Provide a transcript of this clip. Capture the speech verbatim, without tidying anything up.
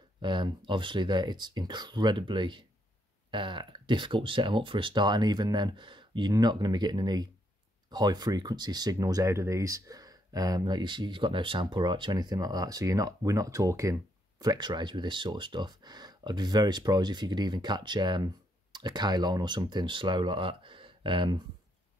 Um, obviously, it's incredibly uh, difficult to set them up for a start, and even then, you're not gonna be getting any high frequency signals out of these. Um, like you, you've got no sample rights or anything like that, so you're not. We're not talking flex rays with this sort of stuff. I'd be very surprised if you could even catch um, a K line or something slow like that. Um,